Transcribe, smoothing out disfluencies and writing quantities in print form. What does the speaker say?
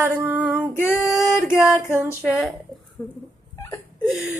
And good God country.